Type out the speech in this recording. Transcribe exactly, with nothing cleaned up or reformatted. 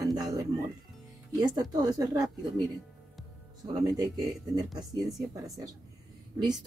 Dado el molde. Y ya está todo, eso es rápido, miren. Solamente hay que tener paciencia para hacer. Listo.